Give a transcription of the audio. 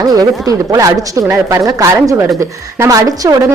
எடுத்துட்டு இது போல அடிச்சிட்டிங்கன்னா பாருங்க கரைஞ்சி வருது. நம்ம அடிச்ச உடனே.